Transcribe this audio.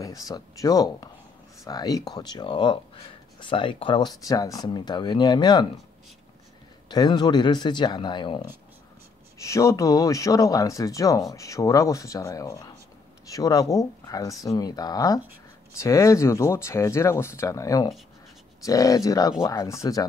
했었죠. 사이코죠. 사이코라고 쓰지 않습니다. 왜냐하면 된 소리를 쓰지 않아요. 쇼도 쇼라고 안 쓰죠. 쇼라고 쓰잖아요. 쇼라고 안 씁니다. 재즈도 재즈라고 쓰잖아요. 재즈라고 안 쓰잖아요.